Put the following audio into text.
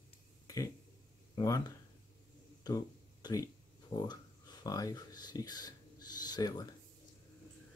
Okay, 1, 2, 3, 4, 5, 6, 7.